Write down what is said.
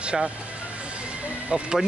South of.